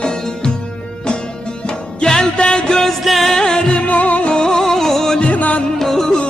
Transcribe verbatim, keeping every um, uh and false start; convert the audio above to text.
Gel de gözlerim ol inanmış.